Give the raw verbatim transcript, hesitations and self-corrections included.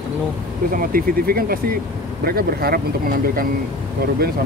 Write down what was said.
Penuh. Terus sama T V-T V kan pasti mereka berharap untuk menampilkan Ko Ruben.